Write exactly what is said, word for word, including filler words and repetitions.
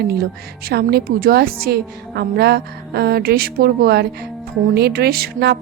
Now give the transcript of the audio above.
নিল। সামনে পুজো আসছে, আমরা ড্রেস পরবো, আর ফোনে ড্রেস না।